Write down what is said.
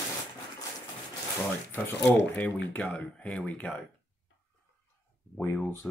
Right, first of all, here we go. Here we go. Wheels.